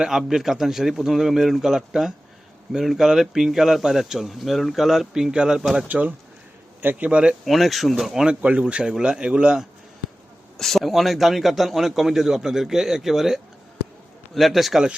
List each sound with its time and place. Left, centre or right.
0.0 s speech: centre
5.9 s speech: right
7.4 s a man's voice: centre
8.4 s speech: right
10.6 s a man's voice: centre